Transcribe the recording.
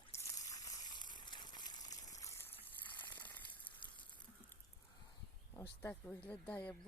Ось так виглядає.